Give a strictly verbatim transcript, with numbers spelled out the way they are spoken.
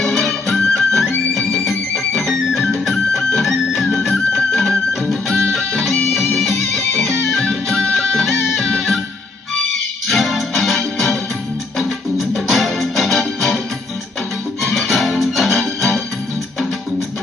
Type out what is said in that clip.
(no speech)